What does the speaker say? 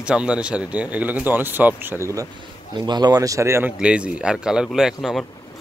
জামদানি শাড়ি নিয়ে, এগুলো কিন্তু অনেক সফট শাড়িগুলো, অনেক ভালো মানের শাড়ি, অনেক গ্লেজি। আর কালারগুলো এখন আমার।